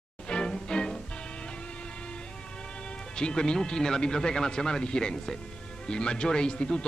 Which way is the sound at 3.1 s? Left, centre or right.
Left.